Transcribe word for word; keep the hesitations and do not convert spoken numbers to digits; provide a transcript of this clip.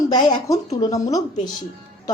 ব্যয় এখন তুলনামূলক বেশি।